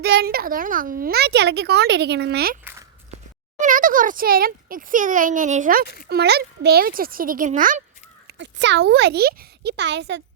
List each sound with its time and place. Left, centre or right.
0.0 s a child's voice: right
3.6 s a child's voice: right
8.3 s a child's voice: right